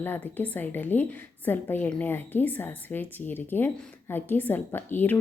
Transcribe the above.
ಅದಕ್ಕೆ ಸೈಡಲ್ಲಿ ಸ್ವಲ್ಪ ಎಣ್ಣೆ ಹಾಕಿ, ಸಾಸಿವೆ, ಜೀರಿಗೆ ಹಾಕಿ, ಸ್ವಲ್ಪ ಈರುಳ್ಳಿ.